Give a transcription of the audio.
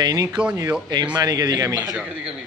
È in incognito e in maniche di camicia.